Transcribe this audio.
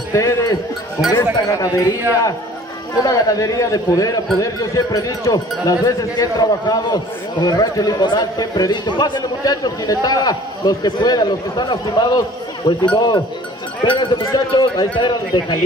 Ustedes con esta ganadería, una ganadería de poder a poder. Yo siempre he dicho, las veces que he trabajado con el Rancho Limonal, siempre he dicho, pásenle muchachos, jinetada, los que puedan, los que están lastimados, pues ni modo. Vénganse muchachos, ahí está, eran de Jalisco.